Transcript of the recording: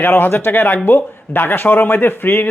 11,000 টাকায় রাখবো, ঢাকা শহরের মধ্যে ফ্রি।